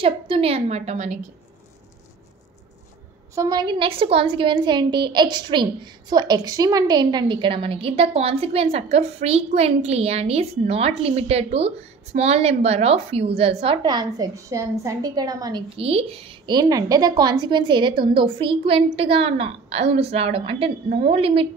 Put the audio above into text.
చెప్తున్నాయి అనమాట మనకి. సో మనకి నెక్స్ట్ కాన్సిక్వెన్స్ ఏంటి? Extreme. So extreme అంటే ఏంటండి ఇక్కడ మనకి the consequence occur frequently and is not limited to small number of users or transactions. అంటే ఇక్కడ మనకి ఏంటంటే the consequence ఏదైతే ఉందో ఫ్రీక్వెంట్గా రావడం, అంటే నో లిమిట్.